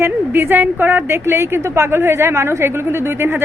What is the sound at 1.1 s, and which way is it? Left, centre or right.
A woman's voice, right.